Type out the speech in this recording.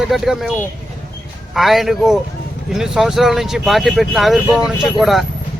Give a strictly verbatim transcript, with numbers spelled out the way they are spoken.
తగ్గట్టుగా మేము ఆయనకు ఇన్ని సంవత్సరాల నుంచి పార్టీ పెట్టిన ఆవిర్భావం నుంచి కూడా.